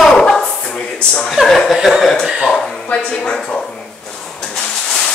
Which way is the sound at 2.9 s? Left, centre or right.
Left.